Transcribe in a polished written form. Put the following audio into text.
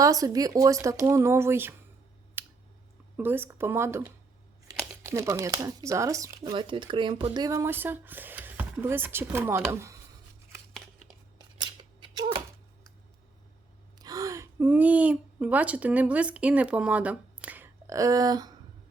Собі ось таку новий блиск, помаду. Не пам'ятаю. Зараз давайте відкриємо, подивимося. Блиск чи помада? О! Ні, бачите, не блиск і не помада.